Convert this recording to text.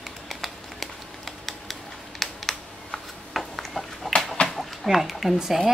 Rồi mình sẽ